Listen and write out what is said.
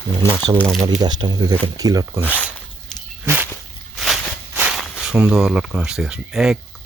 মাশাআল্লাহ, আমার এই গাছটার মধ্যে দেখেন কি লটকন আসছে, সুন্দর লটকন আসছে গাছ। এক।